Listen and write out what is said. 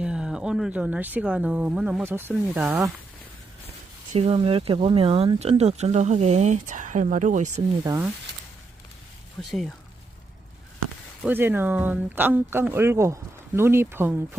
야, 오늘도 날씨가 너무너무 좋습니다. 지금 이렇게 보면 쫀득쫀득하게 잘 마르고 있습니다. 보세요. 어제는 깡깡 얼고 눈이 펑펑.